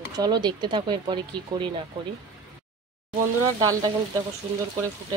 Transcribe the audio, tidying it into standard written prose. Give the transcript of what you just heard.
চলো দেখতে থাকো এরপরে কি করি না করি। বন্ধুরা, ডালটা কিন্তু দেখো সুন্দর করে ফুটে।